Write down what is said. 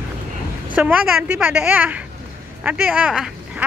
Semua ganti pada ya. Nanti.